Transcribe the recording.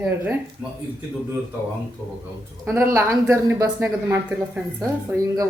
ಹೇಳ್ರಿ. ಇದಕ್ಕೆ ದುಡ್ಡು ಇರ್ತಾವ, ಅವ್ನು ತಗೋಬೇಕು, ಅವ್ನು ತಗೋಬೇಕು. ಅಂದ್ರೆ ಲಾಂಗ್ ಜರ್ನಿ ಬಸ್ನಾಗ ಅದು ಮಾಡ್ತಿಲ್ಲ ಫ್ರೆಂಡ್ಸ್. ಸೊ ಹಿಂಗೆ.